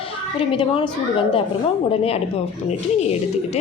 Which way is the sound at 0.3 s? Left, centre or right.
Centre.